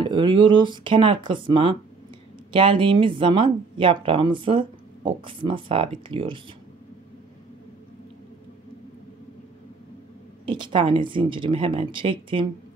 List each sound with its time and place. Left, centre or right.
0.0 s a woman's voice: centre
10.4 s a woman's voice: centre